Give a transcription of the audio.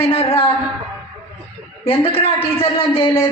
అయినారా, ఎందుకురా టీచర్లను చేయలేదు?